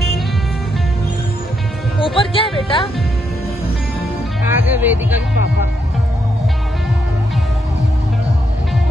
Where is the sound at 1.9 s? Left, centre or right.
Centre.